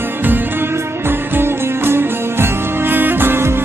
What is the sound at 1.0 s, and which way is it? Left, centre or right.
Music, right.